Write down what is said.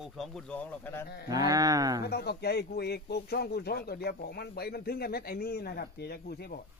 ปลูก2 คูณ 2หรอกแค่นั้น ไม่ต้องตกใจกูเอกปลูกช่องกูช่องตัวเดียวปอกมันใบมันถึงกันเม็ดไอ้นี่นะครับเดี๋ยวจะกูเสียบอก